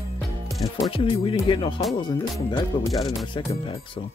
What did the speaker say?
Unfortunately, we didn't get no holos in this one, guys, but we got it in the second pack, so.